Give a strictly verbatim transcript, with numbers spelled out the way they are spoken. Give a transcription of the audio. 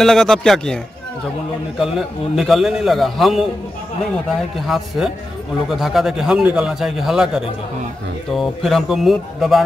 लगा तो आप क्या किए हैं? जब उन लोग निकलने वो निकलने नहीं लगा, हम नहीं होता है कि हाथ से उन लोग को धक्का दे के हम निकलना चाहिए कि हल्ला करेंगे, तो फिर हमको मुंह दबा।